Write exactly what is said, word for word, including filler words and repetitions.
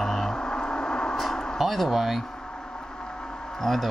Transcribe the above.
Either way, either